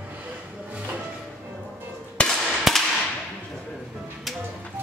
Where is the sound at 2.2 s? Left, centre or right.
Centre.